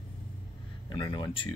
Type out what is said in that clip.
And we're going to go into